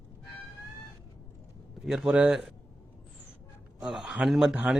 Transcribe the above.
এরপরে হাঁড়ির মধ্যে হাঁড়ি।